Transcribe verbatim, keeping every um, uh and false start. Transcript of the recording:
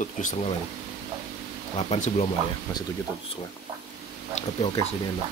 Tujuh setengah lah ya. Delapan sih belum lah ya, masih tujuh, tujuh setengah. Tapi oke sih, ini enak.